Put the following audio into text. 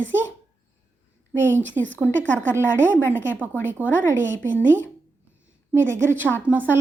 వేయించి తీసుకుంటే కరకరలాడే బెండకాయ పకోడీ కూర రెడీ అయిపోయింది. మీ దగ్గర చాట్ మసాలా.